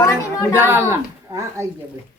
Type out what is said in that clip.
બુધાલાલના. હા, આવી ગયા ભાઈ.